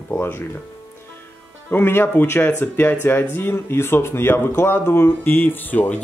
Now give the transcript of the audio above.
Положили. У меня получается 5,1, и, собственно, я выкладываю, и все.